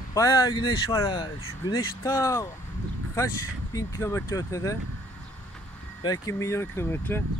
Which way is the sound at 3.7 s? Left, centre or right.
Centre.